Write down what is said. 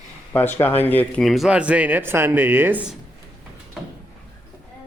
Başka hangi etkinliğimiz var? Zeynep, sendeyiz.